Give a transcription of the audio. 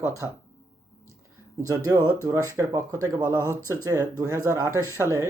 কথা। যদিও তুরস্কের পক্ষ থেকে বলা হচ্ছে যে 2028 সালে।